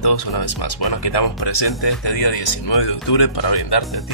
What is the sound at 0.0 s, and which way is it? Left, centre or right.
Speech, left.